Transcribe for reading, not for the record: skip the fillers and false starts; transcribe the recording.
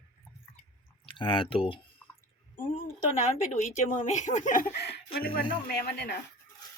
ห้าตัว ตัวนั้นมันไปดูอีเจเมอร์แม่มันนะมันนึกว่านมแม่มันเนี่ยนะ